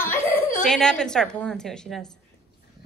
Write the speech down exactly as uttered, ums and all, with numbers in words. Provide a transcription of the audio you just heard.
Stand up and start pulling and see what she does.